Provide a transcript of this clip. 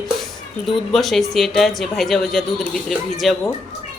দুধ বসাইছি, এটা যে ভাইজা ভাইজা দুধের ভিতরে ভিজাবো।